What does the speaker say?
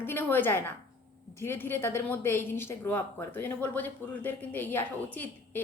একদিনে হয়ে যায় না, ধীরে ধীরে তাদের মধ্যে এই জিনিসটা গ্রো আপ করে। তো ওই জন্য বলবো যে পুরুষদের কিন্তু এগিয়ে আসা উচিত এই।